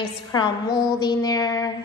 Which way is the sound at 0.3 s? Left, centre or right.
Centre.